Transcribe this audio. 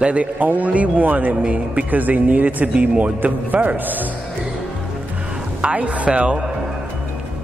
That they only wanted me because they needed to be more diverse. I felt